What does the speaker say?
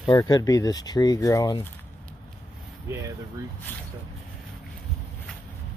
Or it could be this tree growing. Yeah, the roots and stuff.